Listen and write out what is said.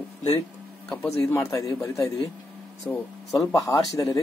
Lyric compose ಇದು ಮಾಡ್ತಾ ಇದೀವಿ, ಬರಿತಾ ಇದೀವಿ. ಸೊ ಸ್ವಲ್ಪ ಹಾರ್ಶ್ ಇದೆ ಲಿರಿಕ್.